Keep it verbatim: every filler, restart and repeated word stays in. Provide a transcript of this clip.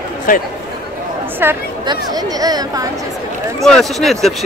خيط. شر دبش عندي إيه ما عنديش. واش شنو هي الدبشي؟